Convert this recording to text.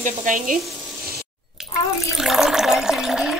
पे पकाएंगे। अब हम ये वाटर को बॉईल करेंगे।